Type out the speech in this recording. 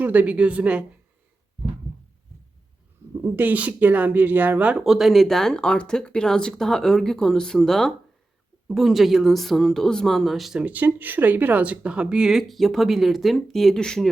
Şurada bir gözüme değişik gelen bir yer var. O da neden? Artık birazcık daha örgü konusunda bunca yılın sonunda uzmanlaştığım için şurayı birazcık daha büyük yapabilirdim diye düşünüyorum.